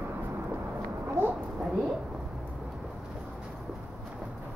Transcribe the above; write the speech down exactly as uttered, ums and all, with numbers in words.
Ready? Ready?